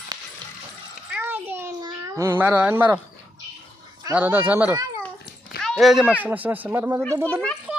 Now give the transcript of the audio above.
মারো, আইন মারো, মারো, দাও, মারো। এই যে মারছে, মারছে, মারছে, মারো, মারো, দাও, দাও, দাও।